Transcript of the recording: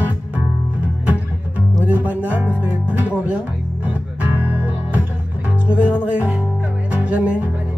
Le de Panda me ferait le plus grand bien. Je ne reviendrai jamais.